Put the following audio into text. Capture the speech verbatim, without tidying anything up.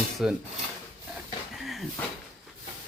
Soon.